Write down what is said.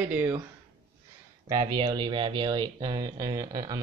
Do ravioli, ravioli. I'm